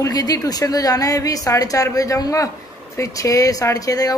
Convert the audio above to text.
भूल गई थी, ट्यूशन तो जाना है अभी, 4:30 बजे जाऊँगा, फिर 6 6:30 तक।